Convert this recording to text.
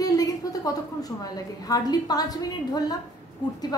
Leggings পরতে কতক্ষণ সময় লাগে? হার্ডলি 5 মিনিট ধরলাম। কুর্তি।